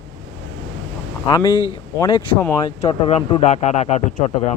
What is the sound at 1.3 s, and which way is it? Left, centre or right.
A man's voice, centre.